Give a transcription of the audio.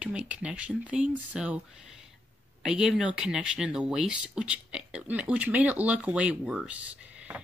To make connection things, so I gave no connection in the waist, which made it look way worse.